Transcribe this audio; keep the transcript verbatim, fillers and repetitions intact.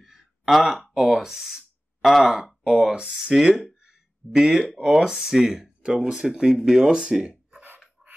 A O C, A O C, B O C. Então você tem B O C.